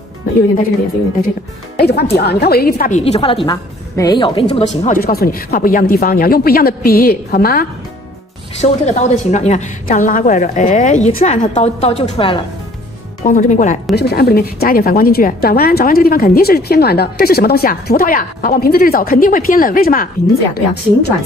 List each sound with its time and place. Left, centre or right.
1.8 s a woman's voice: left